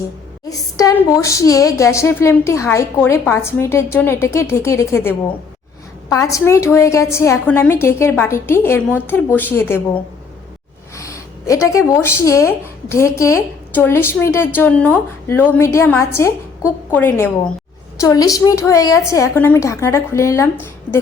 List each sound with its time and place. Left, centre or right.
0.8 s speech: centre